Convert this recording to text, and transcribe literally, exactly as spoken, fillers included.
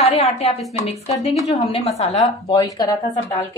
सारे आटे आप इसमें मिक्स कर देंगे जो हमने मसाला बॉईल करा था सब डाल के।